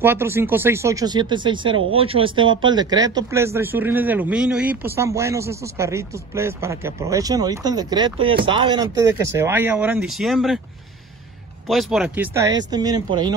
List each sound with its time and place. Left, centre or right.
0.0 s a man's voice: centre
11.6 s a man's voice: centre